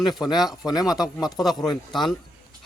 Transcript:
ফোনে ফোনে মাত কথা করেন তান।